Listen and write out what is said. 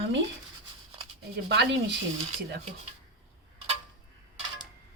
আমি এই যে বালি মিশিয়ে নিচ্ছি, দেখো।